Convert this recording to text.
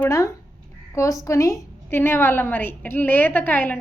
కూడా కోసుకొని తినేవాళ్ళం. మరి ఇట్లా లేత కాయలు.